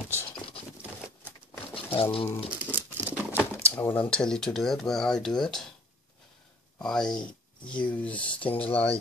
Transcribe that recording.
I wouldn't tell you to do it, but I do it. I use things like